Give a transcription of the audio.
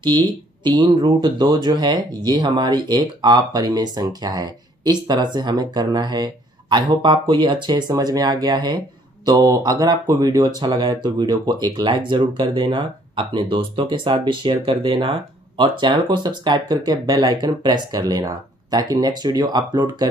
कि 3√2 जो है ये हमारी एक अपरिमेय संख्या है। इस तरह से हमें करना है। I hope आपको ये अच्छे से समझ में आ गया है। तो अगर आपको वीडियो अच्छा लगा है तो वीडियो को एक लाइक ज़रूर कर देना, अपने दोस्तों के साथ भी शेयर कर देना और चैनल को सब्सक्राइब करके bell icon press कर लेना ताकि next video upload कर।